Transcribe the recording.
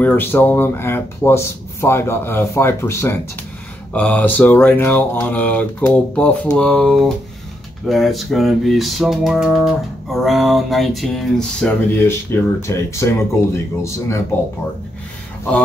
We are selling them at plus 5%. So right now on a Gold Buffalo, that's going to be somewhere around 1970-ish, give or take. Same with Gold Eagles in that ballpark.